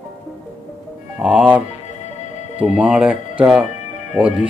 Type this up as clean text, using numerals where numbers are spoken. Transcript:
আর তোমার একটা।